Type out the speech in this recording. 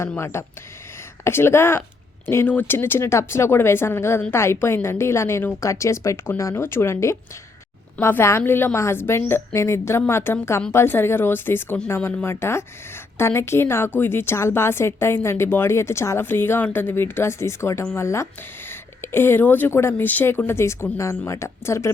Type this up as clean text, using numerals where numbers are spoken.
అనమాట. యాక్చువల్గా నేను చిన్న చిన్న టబ్స్లో కూడా వేసాను కదా, అదంతా అయిపోయిందండి. ఇలా నేను కట్ చేసి పెట్టుకున్నాను చూడండి. మా ఫ్యామిలీలో మా హస్బెండ్ నేను ఇద్దరం మాత్రం కంపల్సరీగా రోజు తీసుకుంటున్నాం అనమాట. తనకి నాకు ఇది చాలా బాగా సెట్ అయిందండి. బాడీ అయితే చాలా ఫ్రీగా ఉంటుంది వీట్ గ్రాస్ తీసుకోవటం వల్ల. ఏ రోజు కూడా మిస్ చేయకుండా తీసుకుంటున్నాను అనమాట. సరే.